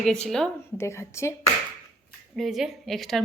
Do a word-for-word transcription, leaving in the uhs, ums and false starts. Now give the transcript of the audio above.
গেছিলো, দেখাচ্ছি। এই যে এক্সট্রা।